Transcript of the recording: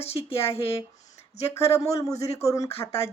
शेती आहे, जे खरं मोलमजुरी करून खातात.